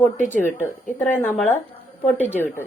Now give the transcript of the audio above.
പൊട്ടിച്ചു വിട്ടു. ഇത്രയും നമ്മൾ പൊട്ടിച്ചു വിട്ടു.